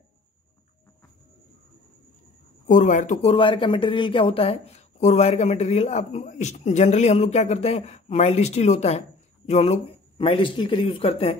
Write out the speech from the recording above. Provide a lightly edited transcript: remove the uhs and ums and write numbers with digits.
Core wire, तो core wire का material क्या होता है? कोर वायर का मटेरियल आप जनरली हम लोग क्या करते हैं, माइल्ड स्टील होता है जो हम लोग माइल्ड स्टील के लिए यूज करते हैं।